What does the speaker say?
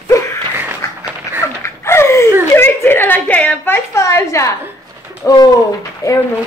Que mentira, Ana Keila, pode falar já. Oh, eu não.